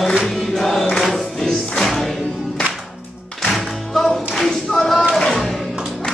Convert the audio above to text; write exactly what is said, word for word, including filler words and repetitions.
Lieder muss nicht sein. Doch nicht allein.